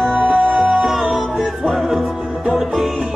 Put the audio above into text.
This world's gonna keep.